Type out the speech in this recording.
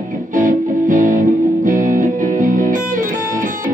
(no speech)